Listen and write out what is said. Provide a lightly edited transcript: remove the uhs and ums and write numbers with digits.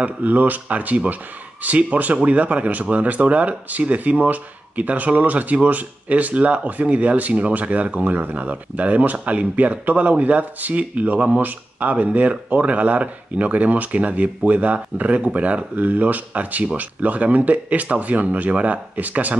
Los archivos. Sí, por seguridad, para que no se puedan restaurar, si decimos quitar solo los archivos es la opción ideal si nos vamos a quedar con el ordenador. Daremos a limpiar toda la unidad si lo vamos a vender o regalar y no queremos que nadie pueda recuperar los archivos. Lógicamente, esta opción nos llevará escasamente